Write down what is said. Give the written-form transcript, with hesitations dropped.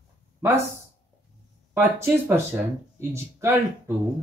Bus 25% is equal to.